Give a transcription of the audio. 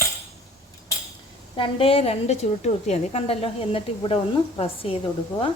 രണ്ടേ രണ്ട് ചുരുട്ട് കുത്തിയാൽ മതി, കണ്ടല്ലോ. എന്നിട്ട് ഇവിടെ ഒന്ന് പ്രസ് ചെയ്ത് കൊടുക്കുക.